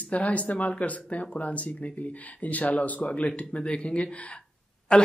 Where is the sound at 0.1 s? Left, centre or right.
Left.